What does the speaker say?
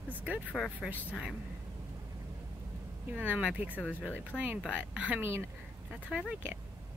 It was good for a first time. Even though my pizza was really plain, but I mean, that's how I like it.